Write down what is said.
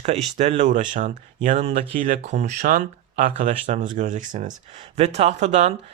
İşlerle uğraşan, yanındakiyle konuşan arkadaşlarınızı göreceksiniz. Ve tahtadan.